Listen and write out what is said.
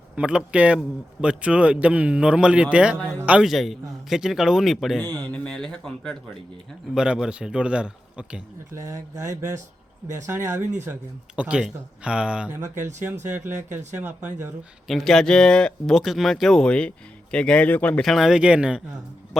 મતલબ કે બચ્ચું એકદમ નોર્મલ રીતે આવી જાય, ખેંચીને કાઢવું નહીં પડે. નહીં, એને મેલે હે કમ્પ્લીટ પડી ગઈ હે. બરાબર છે, જોરદાર. ઓકે. એટલે ગાય ભેંસ બેસાણી આવી નહીં શકે એમ. ખાસ તો. એમાં કેલ્શિયમ છે એટલે કેલ્શિયમ આપવાની જરૂર. કેમ કે આજે બોક્સમાં કેવું હોય કે ગાય જો કોઈ બેઠાણ આવી ગઈ ને.